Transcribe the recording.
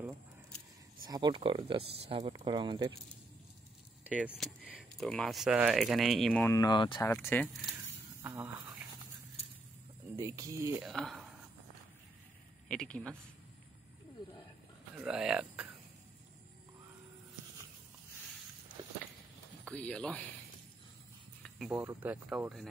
Support করো, just support করো আমাদের, ঠিক আছে। তো মাছ এখানে ইমন ছাড়াচ্ছে, দেখি এটি কি মাছ? রায়াক। কই গেল? বড় তো একটা ওঠে না।